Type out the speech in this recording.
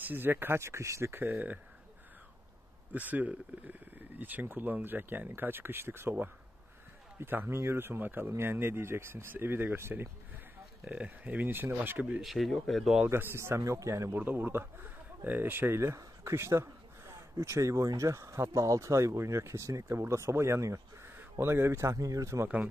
Sizce kaç kışlık ısı için kullanılacak, yani kaç kışlık soba? Bir tahmin yürütün bakalım, yani ne diyeceksiniz? Evi de göstereyim. Evin içinde başka bir şey yok. Doğalgaz sistem yok yani burada. Burada şeyle kışta 3 ay boyunca, hatta 6 ay boyunca kesinlikle burada soba yanıyor. Ona göre bir tahmin yürütün bakalım.